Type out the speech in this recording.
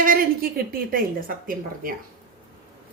വരെ എനിക്ക് കിട്ടിയിട്ടേ ഇല്ല സത്യം പറഞ്ഞാൽ.